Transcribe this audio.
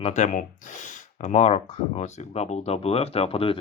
На тему марок оцих WWF. Треба подивитися.